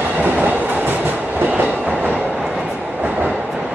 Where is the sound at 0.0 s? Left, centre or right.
Right.